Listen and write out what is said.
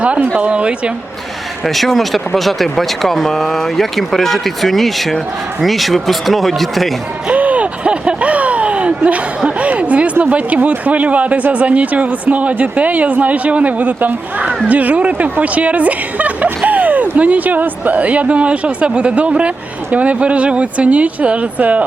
Гарно, талановиті. Що ви можете побажати батькам, як їм пережити цю ніч, ніч випускного дітей? Звісно, батьки будуть хвилюватися за ніч випускного дітей. Я знаю, що вони будуть там дежурити по черзі. Ну нічого, я думаю, що все буде добре, і вони переживуть цю ніч, адже це